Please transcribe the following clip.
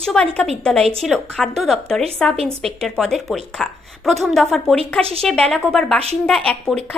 বালিকা বিদ্যালয়ে ছিল খাদ্য দপ্তরের সাব ইন্সপেক্টর পদের পরীক্ষা। প্রথম দফার পরীক্ষা শেষে বেলাকোবার বাসিন্দা এক পরীক্ষা।